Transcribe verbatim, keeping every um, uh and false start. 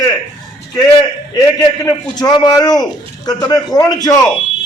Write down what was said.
કે એક એકને પૂછવામાં આવ્યું કે તમે કોણ છો?